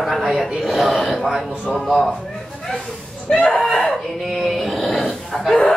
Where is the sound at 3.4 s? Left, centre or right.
Left.